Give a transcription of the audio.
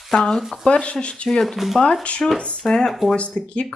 Так, перше, що я тут бачу, це ось такі.